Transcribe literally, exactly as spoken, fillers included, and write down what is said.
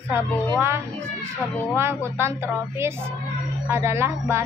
Sebuah sebuah hutan tropis adalah.